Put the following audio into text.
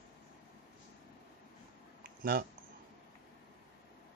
न।